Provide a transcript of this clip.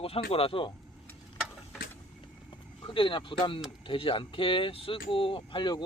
산 거라서 크게 그냥 부담되지 않게 쓰고 하려고.